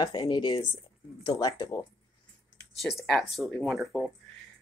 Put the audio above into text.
And it is delectable. It's just absolutely wonderful.